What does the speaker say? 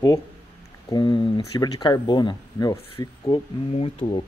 com fibra de carbono. Meu, ficou muito louco.